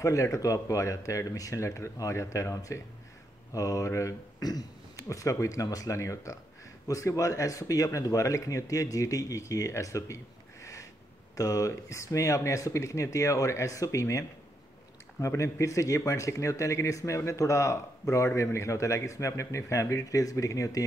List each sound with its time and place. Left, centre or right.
0.0 s speech: left
4.4 s speech: left